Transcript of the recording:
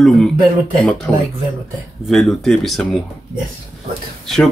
مطحون. Like velouté. Velouté بيسموها. Yes. Good.